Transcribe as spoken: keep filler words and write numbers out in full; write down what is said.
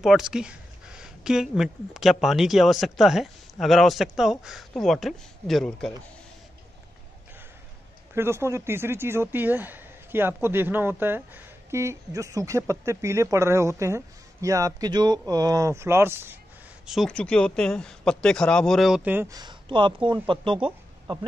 Pots की कि क्या पानी की आवश्यकता है, अगर आवश्यकता हो तो वाटरिंग ज़रूर करें। फिर दोस्तों जो तीसरी चीज़ होती है कि आपको देखना होता है कि जो सूखे पत्ते पीले पड़ रहे होते हैं या आपके जो फ्लावर्स सूख चुके होते हैं, पत्ते ख़राब हो रहे होते हैं, तो आपको उन पत्तों को अपने।